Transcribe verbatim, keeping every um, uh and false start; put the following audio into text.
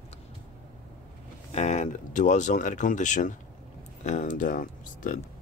And dual zone air condition, and, uh, the